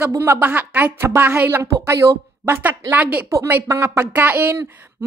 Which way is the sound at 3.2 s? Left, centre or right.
Right.